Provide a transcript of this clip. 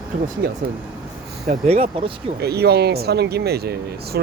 그런 거 신경 안 쓰는. 그냥 내가 바로 시키고 갈게. 이왕 사는 김에 이제 술.